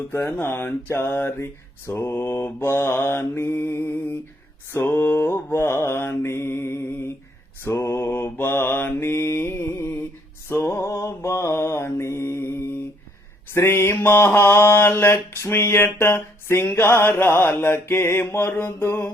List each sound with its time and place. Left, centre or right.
0.1 s mantra: left